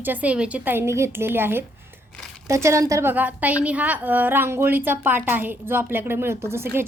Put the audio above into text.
सेवेचे ताईंनी घेतलेले आहेत. त्याच्यानंतर बघा, ताईंनी हा रांगोळीचा पाट आहे जो आपल्याकडे मिळतो, जसं की.